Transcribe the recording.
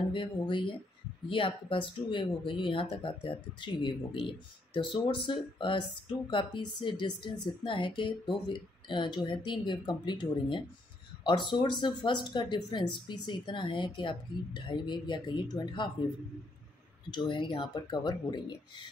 Wave हो गई है, ये आपके पास 2 वेव हो गई है, यहाँ तक आते आते 3 वेव हो गई है। तो सोर्स 2 का पी से डिस्टेंस इतना है कि दो जो है 3 वेव कंप्लीट हो रही हैं और सोर्स फर्स्ट का डिफरेंस पी से इतना है कि आपकी 2.5 वेव या कहिए 2.5 वेव जो है यहाँ पर कवर हो रही है।